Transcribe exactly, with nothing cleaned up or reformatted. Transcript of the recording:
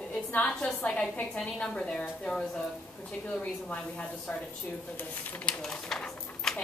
It's not just like I picked any number there. There was a particular reason why we had to start at two for this particular series.